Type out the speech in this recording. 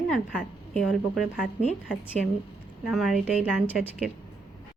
আর ভাত, এই অল্প করে ভাত নিয়ে খাচ্ছি আমি। আমার এটাই লাঞ্চ আজকের।